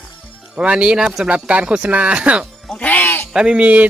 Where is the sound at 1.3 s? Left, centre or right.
Right.